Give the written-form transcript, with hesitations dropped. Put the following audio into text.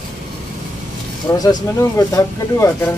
Proses menunggu tahap kedua karena.